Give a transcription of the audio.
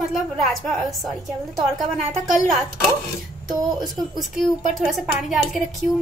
मतलब राजमा, सॉरी क्या बोलते, तड़का बनाया था कल रात को, तो उसको उसके ऊपर थोड़ा सा पानी डाल के रखी हूँ।